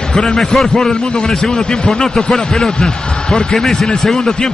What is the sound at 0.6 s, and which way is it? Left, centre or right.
Speech, centre.